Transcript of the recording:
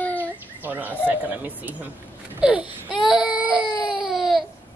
Hold on a second, let me see him.